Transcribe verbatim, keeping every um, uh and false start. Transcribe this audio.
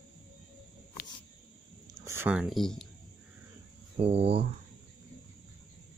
翻译，我。